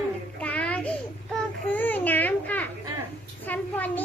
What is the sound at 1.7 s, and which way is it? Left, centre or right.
A child's voice, centre.